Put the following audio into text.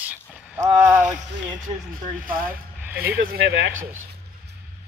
Like 3 inches and 35. And he doesn't have axles.